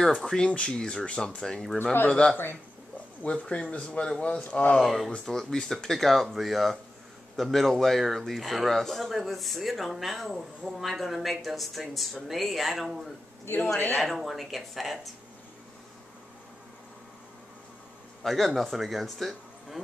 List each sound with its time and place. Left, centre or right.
0.2 s speech: centre
4.7 s speech: centre
13.9 s speech: centre
18.2 s speech: centre